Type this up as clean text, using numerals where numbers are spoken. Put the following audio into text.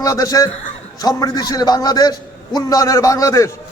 বাংলাদেশের সমৃদ্ধিশীল বাংলাদেশ, উন্নয়নের বাংলাদেশ।